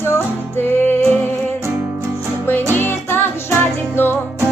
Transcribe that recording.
Один. Мені так жадібно.